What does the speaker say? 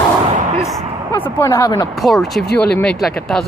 What's the point of having a Porsche if you only make like $1,000?